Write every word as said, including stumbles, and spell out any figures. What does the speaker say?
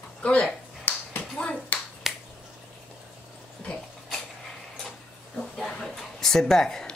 Go over there. Come on. Okay. Oh, that way. Sit back.